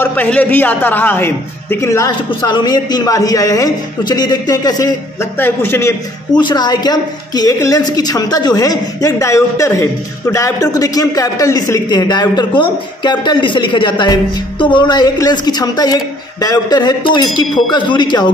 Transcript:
और पहले भी आता रहा है, लेकिन लास्ट कुछ सालों में ये 3 बार ही आया है। तो चलिए देखते हैं कैसे लगता है क्वेश्चन। ये पूछ रहा है क्या कि एक लेंस की क्षमता जो है एक डायोप्टर है। तो डायोप्टर को देखिए हम कैपिटल डी से लिखते हैं, डायोप्टर को कैपिटल डी से लिखा जाता है। तो बोल रहा है एक लेंस की क्षमता एक डायोप्टर है, तो इसकी फोकस दूरी क्या होगी।